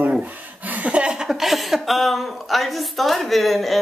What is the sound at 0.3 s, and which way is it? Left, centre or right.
Chuckle, right.